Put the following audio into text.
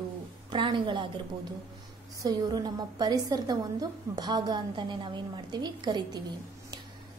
ಪ್ರಾಣಿಗಳಾಗಿರ್ಬೋದು. So ಇವರು ನಮ್ಮ ಪರಿಸರದ ಒಂದು ಭಾಗ ಅಂತಲೇ ನಾವೇನು ಮಾಡ್ತೀವಿ, ಕರಿತೀವಿ.